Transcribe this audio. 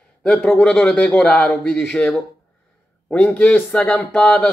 Del procuratore Pecoraro, vi dicevo, un'inchiesta campata